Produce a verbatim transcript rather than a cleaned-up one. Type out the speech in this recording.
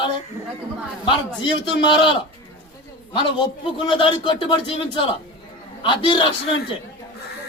మన జీవితం మారాల, మనం ఒప్పుకున్న దానికి కట్టుబడి జీవించాల. అది రక్షణ అంటే.